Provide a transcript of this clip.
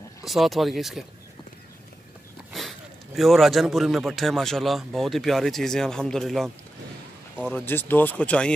साथ वाली इसके प्योर राजनपुरी में पट्टे हैं माशाल्लाह, बहुत ही प्यारी चीज़ें हैं अल्हम्दुलिल्लाह। और जिस दोस्त को चाहिए।